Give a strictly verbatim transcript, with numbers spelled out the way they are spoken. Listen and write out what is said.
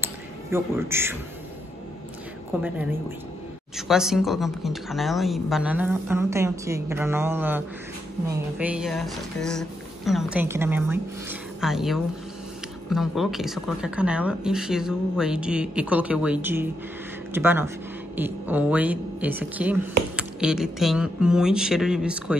Iogurte com banana e whey. Ficou assim, coloquei um pouquinho de canela e banana. Eu não tenho aqui granola, nem aveia, essas coisas não tem aqui na minha mãe. Aí eu não coloquei, só coloquei a canela e fiz o whey de... E coloquei o whey de, de banoffee. E o whey, esse aqui, ele tem muito cheiro de biscoito.